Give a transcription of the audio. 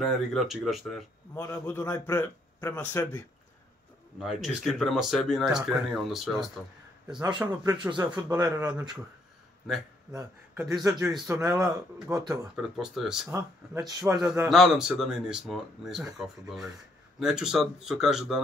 Trener, igrač, igrač, trener. Mora da budu najpre prema sebi. Najčistiji prema sebi i najiskreniji, onda sve ostalo. Znaš onu priču za fudbalere Radničkog? Ne. Da. Kad izađu iz tunela, gotovo. Pretpostavio sam. A? Nećeš valjda da... Nadam se da mi nismo kao fudbaleri. Neću sad, što kaže, da.